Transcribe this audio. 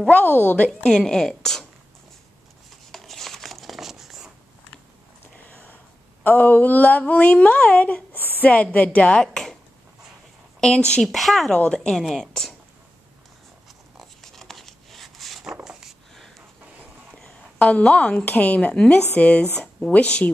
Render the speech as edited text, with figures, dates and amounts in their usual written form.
Rolled in it. "Oh, lovely mud," said the duck, and she paddled in it. Along came Mrs. Wishee